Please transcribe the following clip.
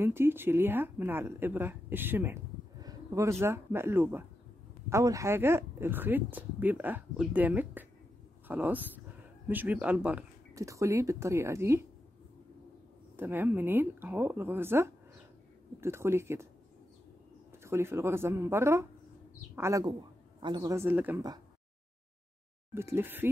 انتي تشيليها من على الإبرة الشمال. غرزة مقلوبة. أول حاجة الخيط بيبقى قدامك خلاص، مش بيبقى لبره، تدخلي بالطريقة دي، تمام. منين اهو الغرزة، وبتدخلي كده، تدخلي في الغرزة من بره على جوه، على الغرزة اللي جنبها، بتلفي.